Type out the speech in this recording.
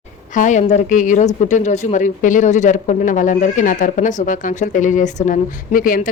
Hi అందరికీ, ఈరోజు పుట్టినరోజు మరియు పెళ్లి రోజు జరుపుకుంటున్న వాళ్ళందరికీ నా తరపున శుభాకాంక్షలు తెలియజేస్తున్నాను. మీకు ఎంత